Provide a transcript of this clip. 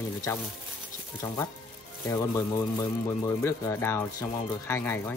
Nhìn ở trong vắt. Đây là con mới được đào trong vòng được 2 ngày các bác.